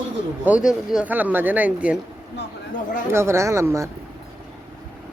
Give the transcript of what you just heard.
ওই খালাম্মা যে নাইন দিন নফরা খালাম্মার।